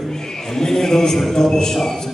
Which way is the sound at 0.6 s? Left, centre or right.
Centre.